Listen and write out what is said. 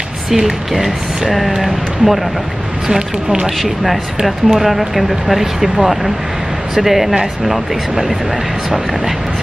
Silkes morgonrock som jag tror kommer vara skitnice för att morgonrocken brukar vara riktigt varm. Så det är nice med någonting som är lite mer svalkande.